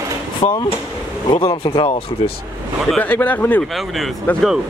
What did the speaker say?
Van Rotterdam Centraal als het goed is. Ik ben echt benieuwd. Ik ben ook benieuwd. Let's go.